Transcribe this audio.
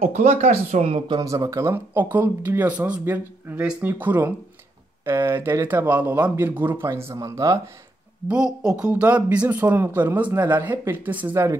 Okula karşı sorumluluklarımıza bakalım. Okul biliyorsunuz bir resmi kurum, devlete bağlı olan bir grup aynı zamanda. Bu okulda bizim sorumluluklarımız neler? Hep birlikte sizlerle